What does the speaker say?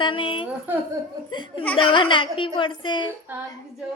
તને દવા નાખવી પડશે.